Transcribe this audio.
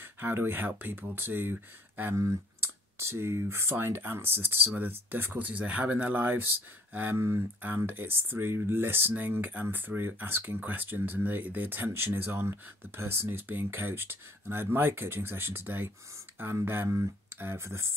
How do we help people to find answers to some of the difficulties they have in their lives? And it's through listening and through asking questions, and the attention is on the person who's being coached. And I had my coaching session today, and for the